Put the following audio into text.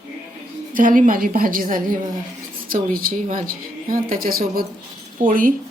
झाली माझी भाजी झाली, हे बघा चवळीची भाजी. हां, त्याच्यासोबत पोळी.